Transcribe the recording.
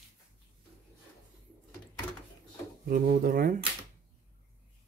Remove the RAM.